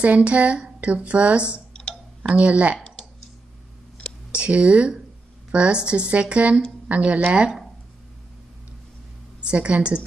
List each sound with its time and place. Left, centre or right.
0.0 s a woman's voice: right
1.7 s tick: centre
2.2 s a woman's voice: right
4.3 s a woman's voice: right
9.4 s a woman's voice: right